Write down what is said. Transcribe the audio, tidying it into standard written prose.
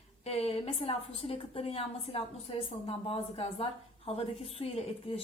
Mesela fosil yakıtların yanmasıyla atmosfere salınan bazı gazlar havadaki su ile etkileşim.